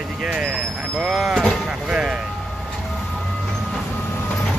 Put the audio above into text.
De guerra. Vai embora, carro velho.